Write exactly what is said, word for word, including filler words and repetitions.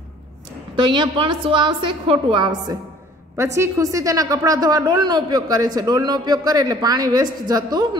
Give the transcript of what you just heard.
તો અહીંયા પણ શું આવશે? ખોટું આવશે. પછી ખુશી તેના કપડાં ધોવા ડોલનો ઉપયોગ કરે છે. ડોલનો ઉપયોગ કરે એટલે પાણી વેસ્ટ જતું.